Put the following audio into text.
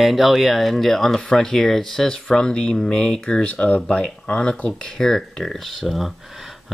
And oh yeah, and on the front here it says from the makers of Bionicle characters. So.